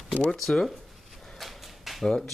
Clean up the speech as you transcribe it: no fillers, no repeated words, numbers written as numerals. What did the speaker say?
What's up?